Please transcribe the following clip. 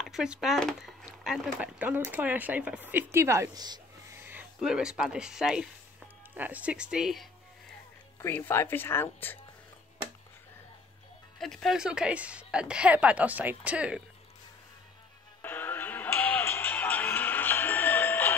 Wristband and the McDonald's toy are safe at 50 votes. Blue wristband is safe at 60. Green 5 is out. And the pencil case and hairband are safe too.